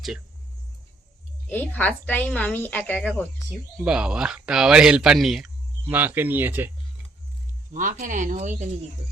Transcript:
এই first time আমি একা একা করছি। বাবা, তা আবার হেল্পার নিয়ে, মাকে নিয়েছে। মাকে নেন, ওই তো নিজে।